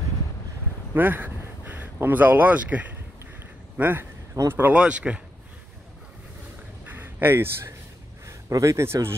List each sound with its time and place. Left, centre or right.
0.9 s speech: right
4.7 s speech: centre
6.9 s a sound: right
8.3 s speech: right